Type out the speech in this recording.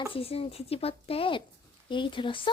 지순이 뒤집었대. 얘기 들었어?